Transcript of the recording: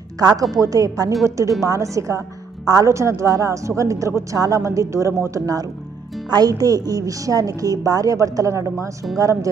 కాకపోతే పని ఒత్తిడి, మానసిక ఆలోచన ద్వారా సుఖనిద్రకు చాలామంది దూరమవుతున్నారు. అయితే ఈ విషయానికి భార్యాభర్తల నడుమ శృంగారం.